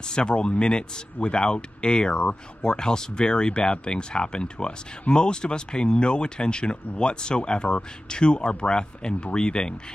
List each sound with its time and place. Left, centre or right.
0.0 s speech: left